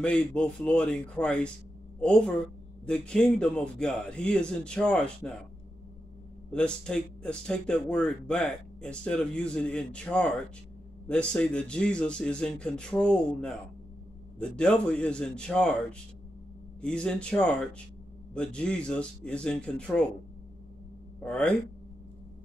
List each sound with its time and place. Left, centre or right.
0.0 s speech: centre
6.5 s speech: centre
21.2 s speech: centre